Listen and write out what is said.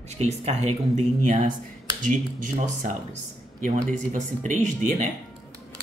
Acho que eles carregam DNAs de dinossauros. E é um adesivo assim 3D, né?